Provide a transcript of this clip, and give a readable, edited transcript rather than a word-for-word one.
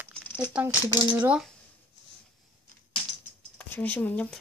일단 기본으로 잠시만요.